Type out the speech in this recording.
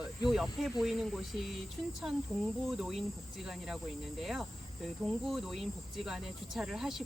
요 옆에 보이는 곳이 춘천 동부노인복지관이라고 있는데요. 그 동부노인복지관에 주차를 하시고.